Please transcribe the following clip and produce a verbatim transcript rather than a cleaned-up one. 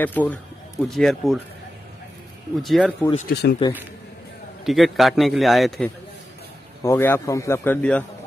Ujiarpur Ujiarpur Ujiarpur station पे ticket काटने के लिए आए थे। हो गया, form fill up कर दिया।